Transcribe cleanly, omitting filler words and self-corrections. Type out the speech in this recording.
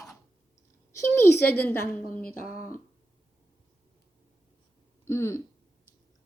힘이 있어야 된다는 겁니다.